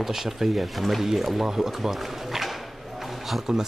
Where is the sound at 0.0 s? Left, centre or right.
Centre.